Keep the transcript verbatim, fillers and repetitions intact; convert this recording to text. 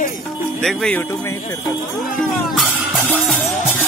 देख भाई यूट्यूब में ही फिर।